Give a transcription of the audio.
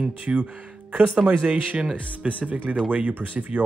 Into customization, specifically the way you perceive your